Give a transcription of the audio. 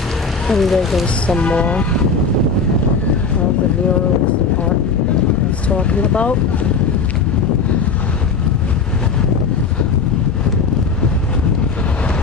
And there goes some more of the murals and art I was talking about.